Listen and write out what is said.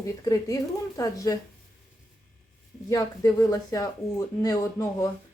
Відкритий ґрунт, адже, як дивилася у не одного.